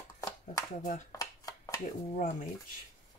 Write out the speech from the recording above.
Let's have a little rummage.